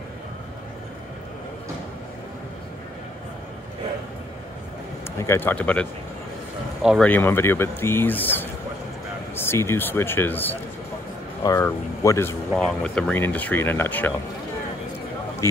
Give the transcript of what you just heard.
I think I talked about it already in one video, but these Seadoo switches are what is wrong with the marine industry in a nutshell.